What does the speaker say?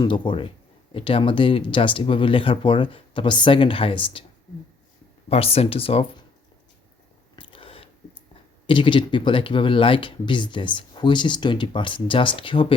করে। এটা আমাদের জাস্ট এভাবে লেখার পর তারপর second highest percentage of educated people একইভাবে like business, which is 20%. Just কী হবে?